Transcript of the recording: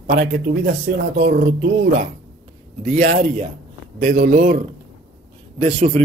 Para que tu vida sea una tortura diaria, de dolor, de sufrimiento.